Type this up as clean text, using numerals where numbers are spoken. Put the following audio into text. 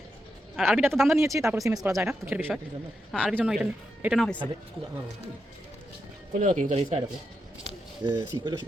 আর আরবিটা তো দামদা নিয়েছি, তারপরে সিমেস করা যায় না, দুঃখের বিষয়। হ্যাঁ, আরবির জন্য এটা এটা নেওয়া হয়েছে। Quello che usa le scale. Sì, quello.